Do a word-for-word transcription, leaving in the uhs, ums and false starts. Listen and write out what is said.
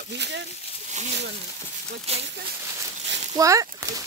We did? You and with Jason? What?